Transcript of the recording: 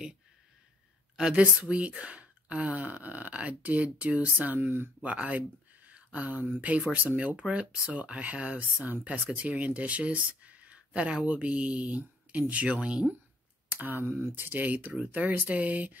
This week, I did do some, well, I pay for some meal prep. So I have some pescetarian dishes that I will be enjoying today through Thursday.